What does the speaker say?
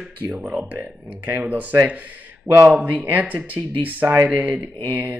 You a little bit, okay? Where they'll say, well, the entity decided in